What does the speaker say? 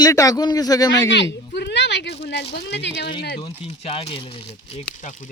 टाकून घे सगळे मॅगी. पूर्ण माहिती कुणाल, बघ ना त्याच्यावर. एक, दोन, तीन, चार गेले त्याच्यात. एक टाकू.